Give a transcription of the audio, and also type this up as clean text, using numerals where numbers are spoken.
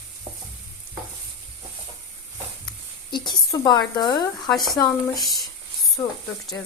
2 su bardağı haşlanmış su dökeceğiz.